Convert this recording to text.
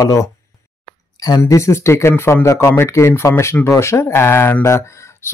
And this is taken from the COMEDK information brochure, and so